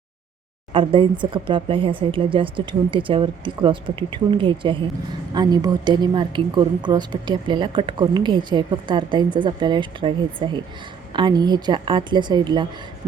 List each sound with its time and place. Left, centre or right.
0.7 s a woman's voice: right